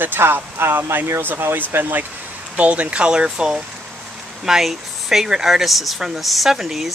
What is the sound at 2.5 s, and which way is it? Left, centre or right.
Speech, right.